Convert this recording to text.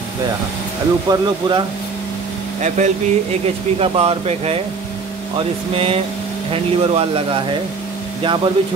गया। हाँ, अभी ऊपर लो पूरा। FLP 1 HP का पावर पैक है और इसमें हैंड लीवर वाल लगा है। जहाँ पर भी।